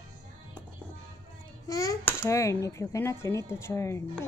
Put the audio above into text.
Huh? Turn. If you cannot, you need to turn.